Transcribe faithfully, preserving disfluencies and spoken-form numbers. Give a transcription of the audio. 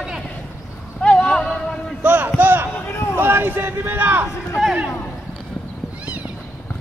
Toda, toda, toda, dice de primera.